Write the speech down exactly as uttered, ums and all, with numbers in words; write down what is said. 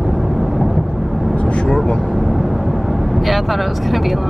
It's a short one. Yeah, I thought it was gonna be long.